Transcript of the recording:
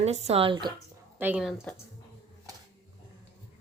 Salt తగినంత.